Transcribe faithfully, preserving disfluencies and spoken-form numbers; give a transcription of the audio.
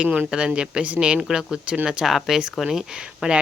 ఉంటుందని చెప్పేసి నేను కూడా కూర్చున్న చాపేసుకొని. మా డాడీ.